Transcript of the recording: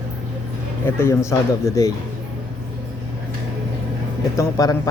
Ito yung sound of the day. Itong parang